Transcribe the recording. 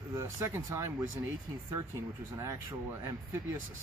The second time was in 1813, which was an actual amphibious